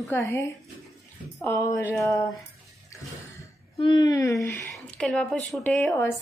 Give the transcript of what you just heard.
चुका है और कल वापस शूट है और।